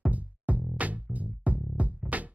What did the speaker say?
(no speech)